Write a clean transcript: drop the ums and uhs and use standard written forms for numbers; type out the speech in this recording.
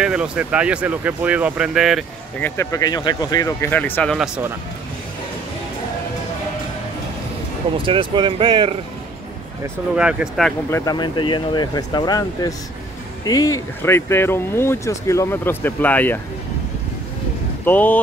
De los detalles de lo que he podido aprender en este pequeño recorrido que he realizado en la zona. Como ustedes pueden ver, es un lugar que está completamente lleno de restaurantes y, reitero, muchos kilómetros de playa. Todo.